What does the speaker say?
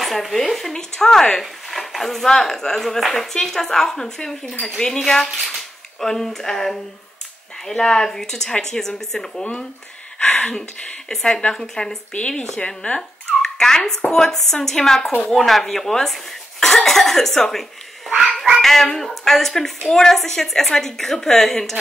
Was er will, finde ich toll. Also respektiere ich das auch, dann filme ich ihn halt weniger. Und Naila wütet halt hier so ein bisschen rum und ist halt noch ein kleines Babychen, ne? Ganz kurz zum Thema Coronavirus. Sorry. Also ich bin froh, dass ich jetzt erstmal die Grippe hinter